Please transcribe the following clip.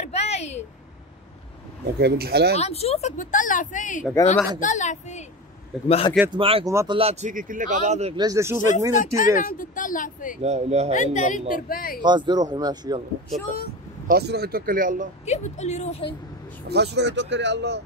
ترباية. لك يا بنت الحلال، عم شوفك بتطلع فيه. لك أنا ما حكيت. بتطلع فيه. لك ما حكيت معك وما طلعت فيكي كلك على بعضك، ليش بدي اشوفك؟ مين انت؟ ليش؟ أنا عم تطلع فيك. لا اله الا الله. انت قليل ترباية. خلاص بدي روحي، ماشي يلا. شو؟ خلاص روحي توكلي على الله. كيف بتقولي روحي؟ خلاص روحي توكلي على الله.